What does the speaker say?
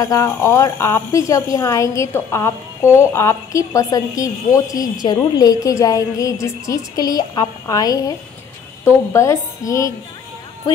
लगा। और आप भी जब यहाँ आएंगे तो आपको आपकी पसंद की वो चीज़ ज़रूर लेके जाएंगे जिस चीज़ के लिए आप आए हैं। तो बस ये पूरी।